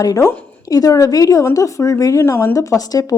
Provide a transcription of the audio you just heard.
மாறிடும். இதோட வீடியோ வந்து ஃபுல் வீடியோ நான் வந்து ஃபஸ்ட்டே.